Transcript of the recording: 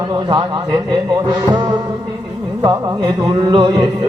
산세모 강에 둘러.